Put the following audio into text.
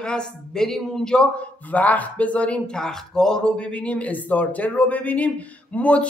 هست، بریم اونجا وقت بذاریم، تختگاه رو ببینیم، starter رو ببینیم.